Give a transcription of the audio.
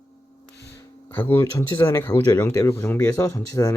가구 전체 자산의 가구주 연령대별 구성비에서 전체 자산의